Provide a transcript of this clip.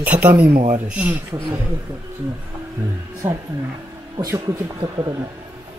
畳もあるし。うん、そうそう、こっちの。さ、お食事のところも。